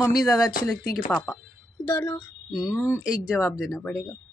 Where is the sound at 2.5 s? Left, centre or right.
Centre.